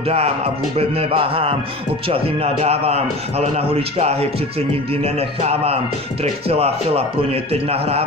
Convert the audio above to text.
Dám a vůbec neváhám, občas jim nadávám, ale na holičkách je přece nikdy nenechávám. Track celá cela pro ně teď nahrávám.